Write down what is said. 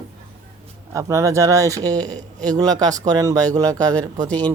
আপনারা যারা এগুলা কাজ করেন বা এগুলা কাজের প্রতি।